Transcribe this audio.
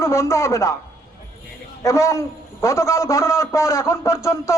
বন্ধ হবে না। এবং গতকাল ঘটনার পর এখন পর্যন্ত।